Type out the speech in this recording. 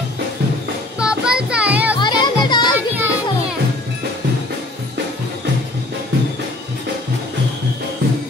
Bubbles आए, उसके अंदर पानी आया नहीं है।